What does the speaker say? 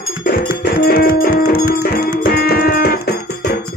(no speech)